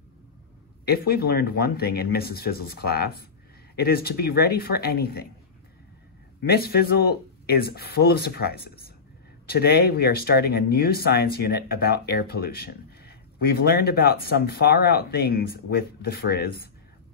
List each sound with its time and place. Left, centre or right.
0.8 s speech: left
6.5 s speech: left